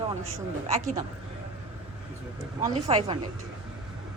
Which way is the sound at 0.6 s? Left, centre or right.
Right.